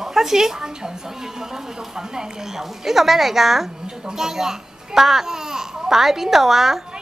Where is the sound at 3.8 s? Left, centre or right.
Right.